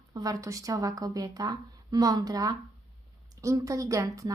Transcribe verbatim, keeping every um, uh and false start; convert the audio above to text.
Wartościowa kobieta, mądra, inteligentna.